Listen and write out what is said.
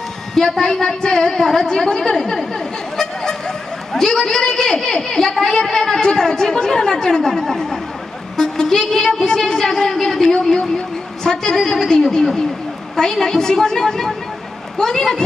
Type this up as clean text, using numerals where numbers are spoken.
या ताई नाचे थारा जी कोनी करे, जी कोनी करे के या ताई और मैं नाचू थारा जी कोनी करे नाचण का। की ने खुशी है जागरण की बतियो, सच्चे दिल से बतियो, ताई ना खुशी कोनी, कोनी ना।